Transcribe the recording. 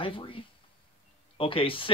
Ivory? Okay,